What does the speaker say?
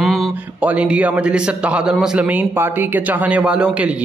All India मजलिस Ittehadul Muslimeen party के चाहने वालों के लिए।